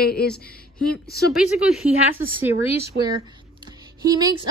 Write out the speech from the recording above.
Is he so basically he has a series where he makes